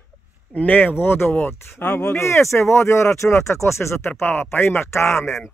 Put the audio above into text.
Ne, vodovod. A, vodovod. Nije se vodio računa kako se zatrpava, pa ima kamen.